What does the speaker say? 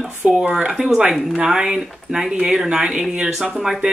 For I think it was like $9.98 or $9.88 or something like that.